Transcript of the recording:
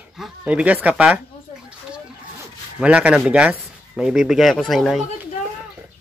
May bigas ka pa? Wala ka na bigas? May ibibigay ako sa inay.